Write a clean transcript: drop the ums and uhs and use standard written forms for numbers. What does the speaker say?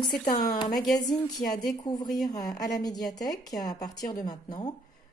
C'est un magazine qui est à découvrir à la médiathèque à partir de maintenant.